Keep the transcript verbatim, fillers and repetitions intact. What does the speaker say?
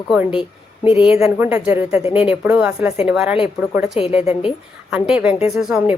మొక్కుకోండి, మీరు ఏదనుకుంటే అది జరుగుతుంది. నేను ఎప్పుడూ అసలు శనివారాలు ఎప్పుడు కూడా చేయలేదండి. అంటే వెంకటేశ్వర స్వామిని.